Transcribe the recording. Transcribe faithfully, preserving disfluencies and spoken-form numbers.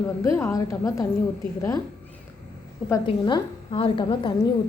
வந்து ஆறு டம்ளர் தண்ணி ஊற்றிக்கிறேன். இப்போ பார்த்திங்கன்னா ஆறு டம்ளர் தண்ணி ஊற்றி.